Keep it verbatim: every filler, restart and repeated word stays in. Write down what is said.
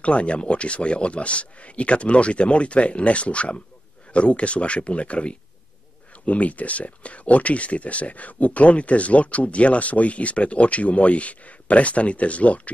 Klanjam oči svoje od vas i kad množite molitve, ne slušam. Ruke su vaše pune krvi. Umijte se, očistite se, uklonite zloću djela svojih ispred očiju mojih, prestanite zlo.